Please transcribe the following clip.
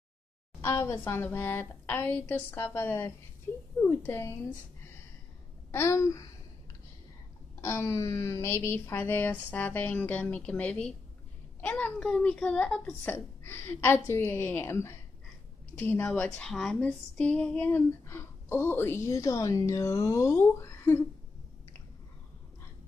I was on the web. I discovered a few things. Maybe Friday or Saturday I'm gonna make a movie. And I'm gonna make another episode at 3 a.m. Do you know what time is 3 a.m.? Oh, you don't know?